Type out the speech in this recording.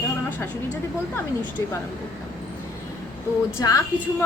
হবে। আমার শাশুড়ি যদি বলতো আমি নিশ্চয়ই পালন করতাম। তো যা কিছু।